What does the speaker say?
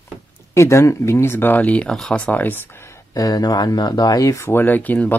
إذا بالنسبة للخصائص نوعا ما ضعيف، ولكن.